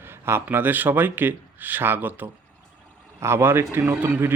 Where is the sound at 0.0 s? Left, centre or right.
Right.